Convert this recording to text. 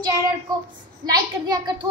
Channel को like कर दिया कर।